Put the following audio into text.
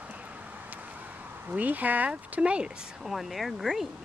We have tomatoes on there, green.